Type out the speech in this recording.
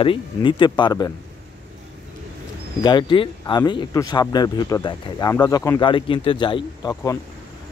গাড়ি নিতে পারবেন। গাড়িটির আমি একটু সামনের ভিউটা দেখাই। আমরা যখন গাড়ি কিনতে যাই তখন